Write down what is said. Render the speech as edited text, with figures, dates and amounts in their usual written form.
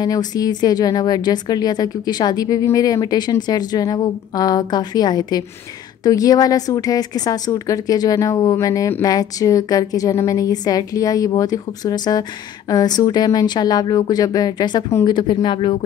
मैंने उसी से जो है ना वो एडजस्ट कर लिया था, क्योंकि शादी पे भी मेरे इमिटेशन सेट्स जो है ना वो काफ़ी आए थे। तो ये वाला सूट है, इसके साथ सूट करके जो है ना वो मैंने मैच करके जो है ना मैंने ये सेट लिया। ये बहुत ही खूबसूरत सा सूट है। मैं इंशाल्लाह आप लोगों को जब ड्रेसअप होंगी तो फिर मैं आप लोगों को।